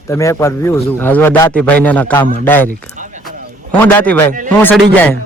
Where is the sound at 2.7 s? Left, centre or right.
Right.